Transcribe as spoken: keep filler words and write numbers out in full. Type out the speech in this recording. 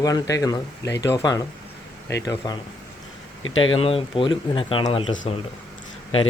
ഇട്ടേക്കുന്നത്. ലൈറ്റ് ഓഫാണ്, ലൈറ്റ് ഓഫാണ് ഇട്ടേക്കുന്നത് പോലും ഇതിനെ കാണാൻ നല്ല രസമുണ്ട്. കാര്യം.